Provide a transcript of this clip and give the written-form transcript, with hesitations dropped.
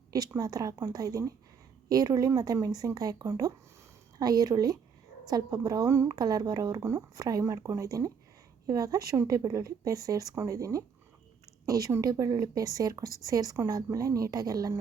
ಇಷ್ಟು ಮಾತ್ರ ಹಾಕ್ಕೊತಾ ಇದ್ದೀನಿ. ಈರುಳ್ಳಿ ಮತ್ತು ಮೆಣಸಿನ್ಕಾಯಿ ಹಾಕ್ಕೊಂಡು ಆ ಈರುಳ್ಳಿ ಸ್ವಲ್ಪ ಬ್ರೌನ್ ಕಲರ್ ಬರೋವರೆಗೂ ಫ್ರೈ ಮಾಡ್ಕೊಂಡಿದ್ದೀನಿ. ಇವಾಗ ಶುಂಠಿ ಬೆಳ್ಳುಳ್ಳಿ ಪೇಸ್ಟ್ ಸೇರಿಸ್ಕೊಂಡಿದ್ದೀನಿ. ಈ ಶುಂಠಿ ಬೆಳ್ಳುಳ್ಳಿ ಪೇಸ್ಟ್ ಸೇರಿಸ್ಕೊಂಡಾದ್ಮೇಲೆ ನೀಟಾಗಿ ಎಲ್ಲನೂ.